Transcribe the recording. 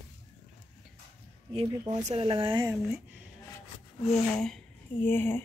ये भी बहुत सारा लगाया है हमने। ये है, ये है।